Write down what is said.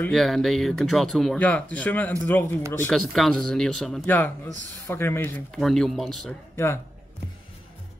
Yeah, and then you can draw two more. Yeah, to summon and to draw two more. Because it counts as a new summon. Yeah, that's fucking amazing. Or a new monster. Yeah.